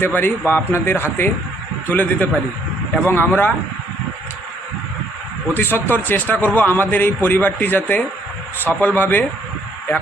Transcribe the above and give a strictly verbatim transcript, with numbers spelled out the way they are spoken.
পারি বা আপনাদের হাতে তুলে দিতে পারি এবং আমরা অতি সত্বর চেষ্টা করব আমাদের এই পরিবারটি যাতে সফলভাবে।